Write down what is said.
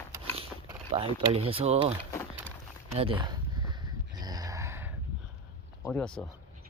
빨리빨리 해서 해야 돼요. 어디 갔어?